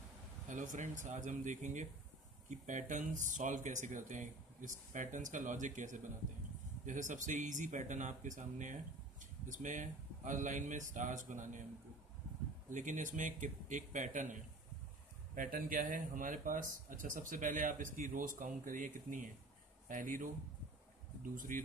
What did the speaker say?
Hello friends, आज हम देखेंगे कि पैटर्न्स सॉल्व कैसे करते हैं, इस पैटर्न्स का लॉजिक कैसे बनाते हैं। जैसे सबसे इजी पैटर्न आपके सामने है, इसमें हर लाइन में स्टार्स बनाने हैं हमको, लेकिन इसमें एक पैटर्न है। पैटर्न क्या है हमारे पास? अच्छा, सबसे पहले आप इसकी रोज़ काउंट करिए कितनी है। पहली रो, दूसरी।